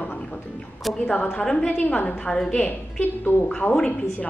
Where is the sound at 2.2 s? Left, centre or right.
Centre.